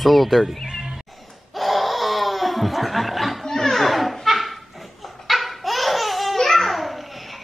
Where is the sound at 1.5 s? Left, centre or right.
Centre.